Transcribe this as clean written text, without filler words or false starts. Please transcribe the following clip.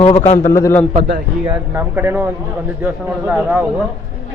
ಹೋಗ್ಬೇಕಂತ ಅನ್ನೋದಿಲ್ಲ ಒಂದು ಪದ್ಧ. ಈಗ ನಮ್ಮ ಕಡೆನೂ ಒಂದು ದೇವಸ್ಥಾನಗಳೆಲ್ಲ ಅದಾವು.